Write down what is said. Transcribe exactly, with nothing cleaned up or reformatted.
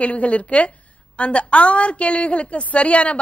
கேள்விகள் இருக்கு. அந்த ஆறு கேள்விகளுக்கு சரியான.